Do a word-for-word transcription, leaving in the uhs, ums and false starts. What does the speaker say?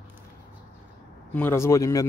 Мы разводим медный.